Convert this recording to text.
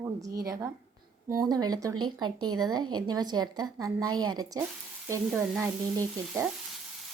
ജീരകം, 3 വെളുത്തുള്ളി കട്ട് ചെയ്തത് എന്നിവ ചേർത്ത് നന്നായി അരച്ച് വെന്ത് വന്ന അല്ലിയിലേക്കിട്ട്.